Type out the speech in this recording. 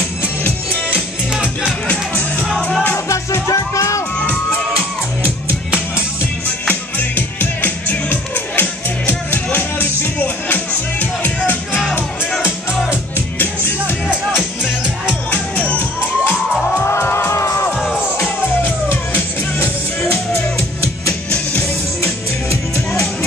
That shit, Jericho!